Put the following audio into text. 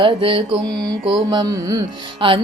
குங்குமம்.